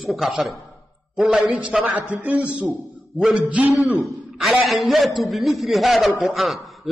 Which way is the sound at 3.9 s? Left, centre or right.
Centre.